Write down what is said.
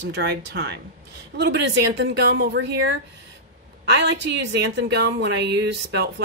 Some dried thyme. A little bit of xanthan gum over here. I like to use xanthan gum when I use spelt flour.